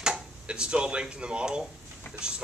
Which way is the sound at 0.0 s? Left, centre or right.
Centre.